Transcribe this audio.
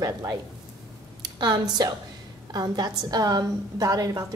Red light. That's about it about the